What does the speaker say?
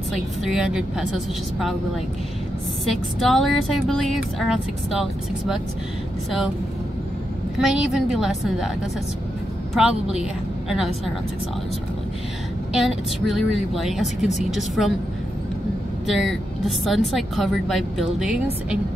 It's like 300 pesos, which is probably like $6, I believe. Around $6, $6. So it might even be less than that, because it's probably, I know it's around $6 probably. And it's really, really blinding, as you can see, just from there, the sun's like covered by buildings and